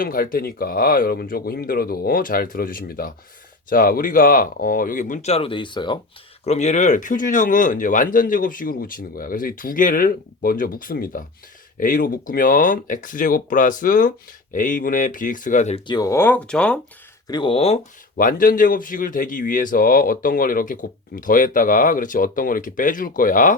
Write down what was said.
좀 갈 테니까 여러분 조금 힘들어도 잘 들어주십니다. 자, 우리가 여기 문자로 돼 있어요. 그럼 얘를 표준형은 이제 완전 제곱식으로 붙이는 거야. 그래서 이 두 개를 먼저 묶습니다. A로 묶으면 x제곱 플러스 a분의 bx가 될게요. 그쵸? 그리고 완전 제곱식을 되기 위해서 어떤 걸 이렇게 더했다가, 그렇지, 어떤 걸 이렇게 빼줄 거야.